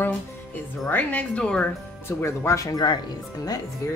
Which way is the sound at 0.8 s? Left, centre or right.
Left.